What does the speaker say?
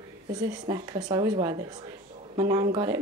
There's this necklace, I always wear this. My nan got it.